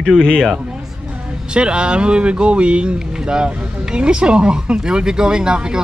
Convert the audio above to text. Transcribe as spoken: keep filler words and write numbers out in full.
Do here? Sir, uh, we will going the English mo. We will be going now because.